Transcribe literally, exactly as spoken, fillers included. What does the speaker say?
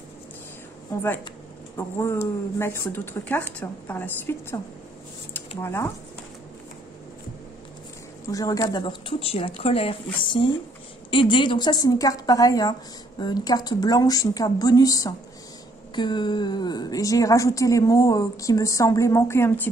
On va remettre d'autres cartes par la suite. Voilà. Donc, je regarde d'abord toutes. J'ai la colère ici. Aider. Donc ça, c'est une carte pareille, hein, une carte blanche, une carte bonus. Que j'ai rajouté les mots qui me semblaient manquer un petit